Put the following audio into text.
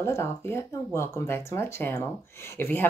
Philadelphia, and welcome back to my channel. If you